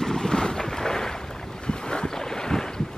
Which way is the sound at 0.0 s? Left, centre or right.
Centre.